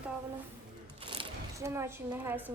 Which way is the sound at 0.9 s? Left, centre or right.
Centre.